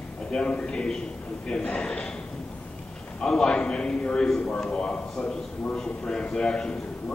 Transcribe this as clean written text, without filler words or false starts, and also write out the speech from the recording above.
identification, and PIN numbers. Unlike many areas of our law, such as commercial transactions and commercial